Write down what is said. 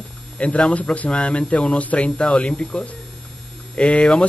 Entramos aproximadamente unos 30 olímpicos. Vamos.